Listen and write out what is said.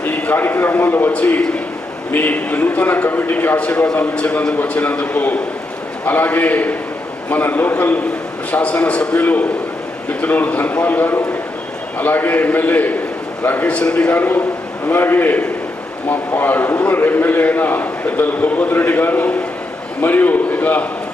ఈ కార్యక్రమంలో వచ్చి మీ నూతన కమిటీకి ఆశీర్వాదం ఇచ్చేందుకు వచ్చినందుకు, అలాగే మన లోకల్ శాసనసభ్యులు మిత్రులు ధన్పాల్ గారు, అలాగే ఎమ్మెల్యే రాకేష్ రెడ్డి గారు, అలాగే మా రూరల్ ఎమ్మెల్యే అయిన పెద్దలు భూపతి రెడ్డి గారు, మరియు ఇక.